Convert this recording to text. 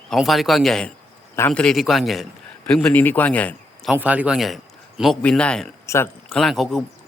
ท้องฟ้าที่กว้างใหญ่ น้ำทะเลที่กว้างใหญ่พื้นแผ่นดินที่กว้างใหญ่ ท้องฟ้าที่กว้างใหญ่ นกบินได้สัตว์ข้างล่างเขาก็